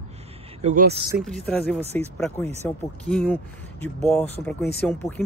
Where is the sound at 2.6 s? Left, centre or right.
Centre.